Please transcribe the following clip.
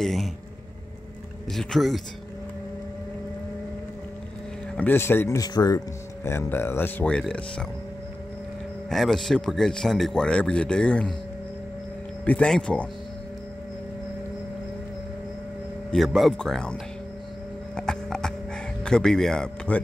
Is the truth. I'm just stating the truth, and that's the way it is. So have a super good Sunday, whatever you do, and be thankful. You're above ground. Could be put